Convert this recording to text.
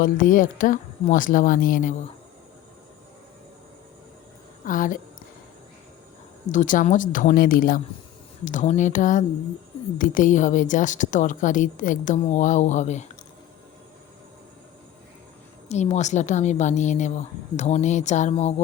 জল দিয়ে একটা মশলা বানিয়ে নেব। আর 2 চামচ ধনে দিলাম। ধনেটা দিতেই হবে, জাস্ট তরকারি একদম ওয়াও হবে। এই মশলাটা আমি বানিয়ে নেব। ধনে, চার মগজ।